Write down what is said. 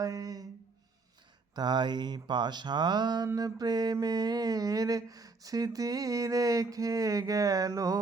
তাই পাষাণ প্রেমের স্মৃতি রেখে গেল।